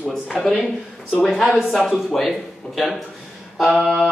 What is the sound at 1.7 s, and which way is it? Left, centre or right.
A man's voice, centre.